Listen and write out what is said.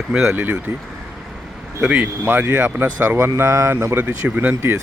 जखमी झालेली होती. तरी माझी आपणा सर्वांना नम्रतेची विनंती आहे.